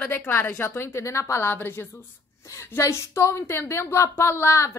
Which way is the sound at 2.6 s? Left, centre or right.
Left.